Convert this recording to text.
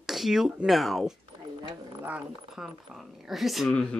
Cute now. I love long pom-pom ears.